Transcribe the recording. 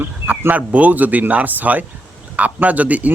আপনার বউ যদি নার্স হয়, আপনার যদি